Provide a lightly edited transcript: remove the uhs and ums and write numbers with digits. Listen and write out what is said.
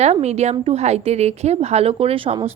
Medium to হাইতে রেখে ভালো করে সমস্ত।